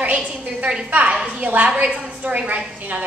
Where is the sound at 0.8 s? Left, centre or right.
Right.